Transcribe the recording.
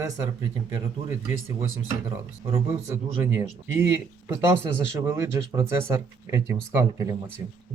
При температурі 280 градусів. Робив це дуже ніжно. І питався зашевелити же ж процесор этим скальпелем оцим.